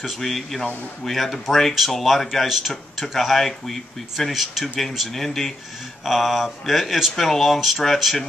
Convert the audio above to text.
Because we had the break, so a lot of guys took a hike. We finished 2 games in Indy. It's been a long stretch, and